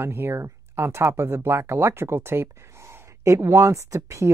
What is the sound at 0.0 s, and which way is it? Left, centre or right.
Speech, right.